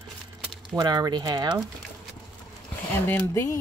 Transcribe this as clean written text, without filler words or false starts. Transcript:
what I already have. And then